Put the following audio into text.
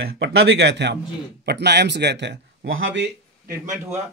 पटना भी गए थे आप? जी। पटना एम्स गए थे, वहाँ भी ट्रीटमेंट हुआ।